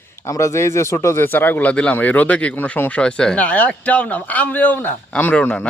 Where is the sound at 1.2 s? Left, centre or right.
Left.